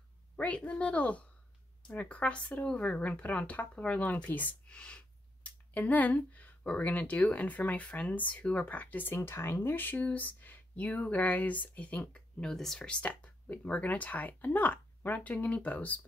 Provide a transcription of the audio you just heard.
Right in the middle. We're gonna cross it over. We're gonna put it on top of our long piece. And then what we're gonna do, and for my friends who are practicing tying their shoes, you guys, I think, know this first step. We're gonna tie a knot. We're not doing any bows,